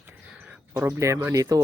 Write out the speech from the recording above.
Problema nito.